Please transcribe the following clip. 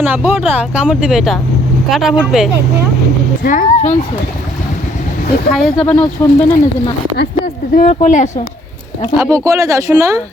না বোটা কামড় দিবে, এটা কাটা ফুটবে। হ্যাঁ শুনছো, তুই খাইয়ে যাবে না, ও শুনবে না যে মা। আস্তে আস্তে তুমি আমার কোলে আসো। আপু কোলে যাও শোনা।